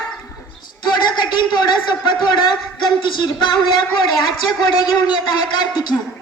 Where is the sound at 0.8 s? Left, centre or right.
Left.